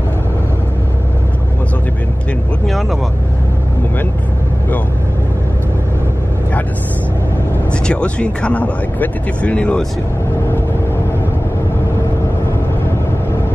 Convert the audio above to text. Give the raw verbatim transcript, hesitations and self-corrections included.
Gucken wir uns noch die beiden kleinen Brücken hier an, aber im Moment, ja. Ja, das sieht hier aus wie in Kanada. Ich wette, die fühlen nicht los hier.